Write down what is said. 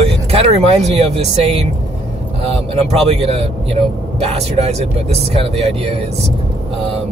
It kind of reminds me of this saying, and I'm probably gonna, bastardize it, but this is kind of the idea is,